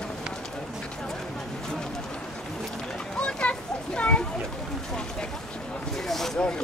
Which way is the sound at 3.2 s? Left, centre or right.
Left.